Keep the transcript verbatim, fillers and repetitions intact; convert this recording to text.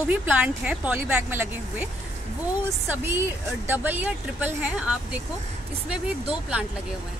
जो भी प्लांट है पॉली बैग में लगे हुए वो सभी डबल या ट्रिपल हैं। आप देखो इसमें भी दो प्लांट लगे हुए हैं।